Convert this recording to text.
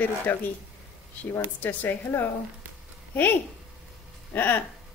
Little doggy. She wants to say hello. Hey! Uh-uh.